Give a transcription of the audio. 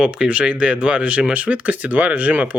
Вже йде два режими швидкості, два режими.